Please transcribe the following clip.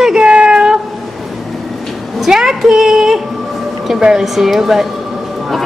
Girl! Jackie! Can barely see you, but.